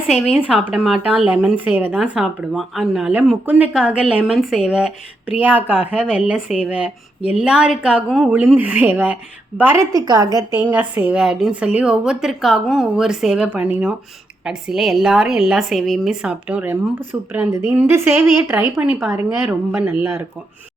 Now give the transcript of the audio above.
சேவையும் சாப்பிட மாட்டான், லெமன் சேவை தான் சாப்பிடுவான். அதனால் முகுந்துக்காக லெமன் சேவை, பிரியாக்காக வெள்ளை சேவை, எல்லாருக்காகவும் உளுந்து சேவை, பரத்துக்காக தேங்காய் சேவை அப்படின்னு சொல்லி ஒவ்வொருத்தருக்காகவும் ஒவ்வொரு சேவை பண்ணினோம். கடைசியில் எல்லோரும் எல்லா சேவையுமே சாப்பிட்டோம். ரொம்ப சூப்பராக இருந்தது. இந்த சேவையை ட்ரை பண்ணி பாருங்கள், ரொம்ப நல்லாயிருக்கும்.